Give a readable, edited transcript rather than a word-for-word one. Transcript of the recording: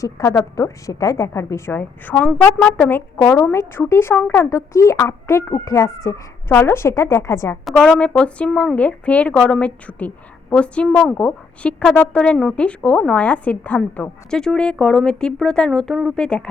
শিক্ষা দপ্তর, সেটাই দেখার বিষয়। সংবাদ মাধ্যমে গরমের ছুটি সংক্রান্ত কী আপডেট উঠে আসছে, চলো সেটা দেখা যাক। গরমে পশ্চিমবঙ্গে ফের গরমের ছুটি, পশ্চিমবঙ্গ শিক্ষা দপ্তরের নোটিশ ও নয়া সিদ্ধান্ত। রাজ্য জুড়ে গরমের তীব্রতা নতুন রূপে দেখা।